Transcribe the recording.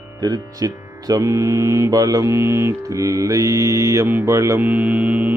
Thiruchitrambalam Thillaiambalam.